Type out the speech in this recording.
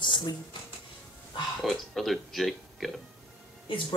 Sleep. Oh, it's Brother Jacob. It's